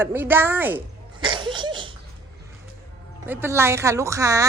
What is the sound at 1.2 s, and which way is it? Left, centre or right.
Laughter, centre.